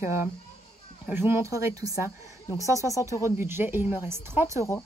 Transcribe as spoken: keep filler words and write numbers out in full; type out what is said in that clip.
Euh, je vous montrerai tout ça. Donc cent soixante euros de budget et il me reste trente euros.